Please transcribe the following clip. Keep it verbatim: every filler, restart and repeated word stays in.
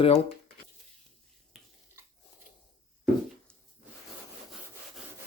Матеріал.